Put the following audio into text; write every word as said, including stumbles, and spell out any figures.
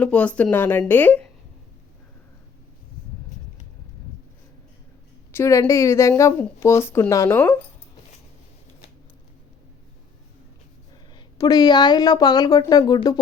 పోస్తున్నానండి. చూడండి, ఈ విధంగా పోసుకున్నాను. ఇప్పుడు ఈ ఆయిల్లో పగలగొట్టిన గుడ్డు.